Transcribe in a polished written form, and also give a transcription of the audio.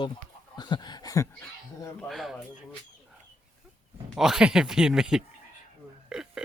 โอ้ยปีนไปอีก